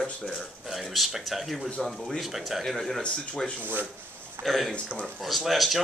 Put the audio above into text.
There. He was spectacular. He was unbelievable. Spectacular. In a situation where everything's coming apart. His last jump.